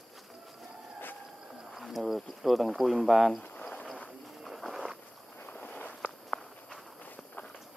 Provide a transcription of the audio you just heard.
រត់អង្គុយមិនបាន។